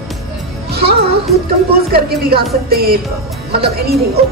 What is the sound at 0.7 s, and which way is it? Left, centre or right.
A woman's voice, right.